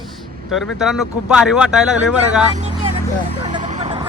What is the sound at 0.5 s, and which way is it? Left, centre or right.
Speech, centre.